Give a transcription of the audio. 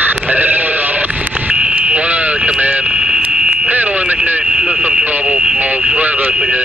One out of command. Panel indicates system trouble, smokes. We're investigating.